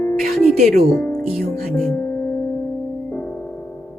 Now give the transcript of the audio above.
편의대로 이용하는.